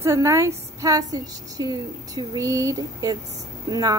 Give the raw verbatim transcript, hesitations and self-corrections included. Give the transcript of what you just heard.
It's a nice passage to, to read. It's not.